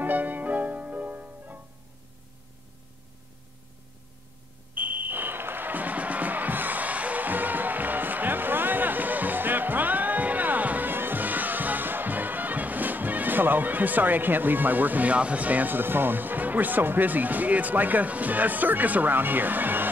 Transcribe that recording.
Step right up. Step right up. Hello. Sorry I can't leave my work in the office to answer the phone. We're so busy. It's like a circus around here.